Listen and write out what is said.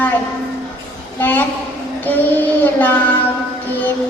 แม็กกี้ลองกิน